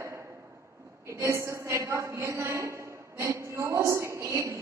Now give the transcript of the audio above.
It is the set of real line. Then closed AB.